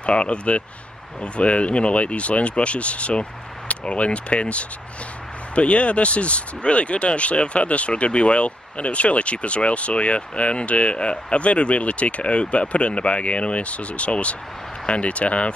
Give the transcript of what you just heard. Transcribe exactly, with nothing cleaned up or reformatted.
Part of the, of uh, you know, like these lens brushes, so, or lens pens. But yeah, this is really good actually. I've had this for a good wee while, and it was fairly cheap as well, so yeah, and uh, I very rarely take it out, but I put it in the bag anyway, so it's always handy to have.